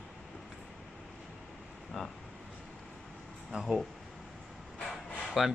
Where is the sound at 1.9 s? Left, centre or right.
Centre.